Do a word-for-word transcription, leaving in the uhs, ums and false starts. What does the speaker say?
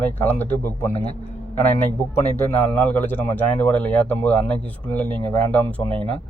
கலந்துட்டு புக் பண்ணுங்கள். ஏன்னா இன்றைக்கி புக் பண்ணிவிட்டு நாலு நாள் கழிச்சு நம்ம ஜாயிண்ட் வாடகையில் ஏற்றும் போது அன்னைக்கு சூழ்நிலை நீங்கள் வேண்டாம்னு சொன்னீங்கன்னா.